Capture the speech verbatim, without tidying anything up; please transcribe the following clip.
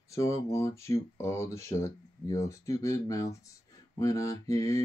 So I want you all to shut your stupid mouths when I hear.